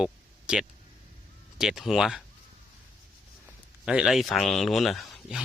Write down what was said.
6 7 7 หัว แล้วไอ้ฝั่งนู้นน่ะ